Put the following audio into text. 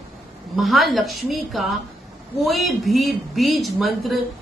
महालक्ष्मी का कोई भी बीज मंत्र।